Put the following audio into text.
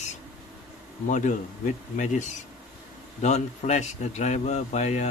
module with Magisk. Don't flash the driver via